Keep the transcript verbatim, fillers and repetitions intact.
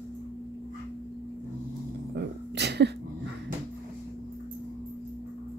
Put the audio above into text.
Oh.